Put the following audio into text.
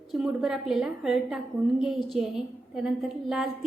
चिमूटभर आपल्याला हळद टाकून घ्यायची आहे. त्यानंतर लाल.